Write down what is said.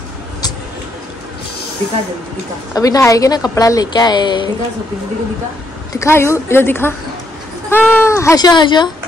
दिखा जल्दी दिखा। अभी नहाएंगे ना, कपड़ा लेके आए। दिखा सोफी दीदी को दिखा। दिखा यू इधर दिखा। हाँ, हंसो हंसो।